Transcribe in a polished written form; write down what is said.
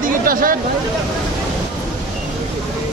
দিকে আসেন।